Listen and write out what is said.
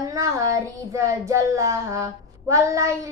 Nahari idza jallaha wal.